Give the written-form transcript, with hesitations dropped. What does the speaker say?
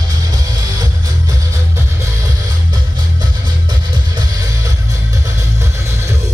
(no speech)